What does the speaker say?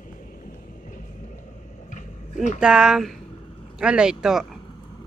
Ta, a lei tawh.